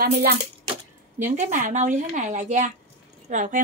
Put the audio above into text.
35. Những cái màu nâu như thế này là da. Rồi khoe.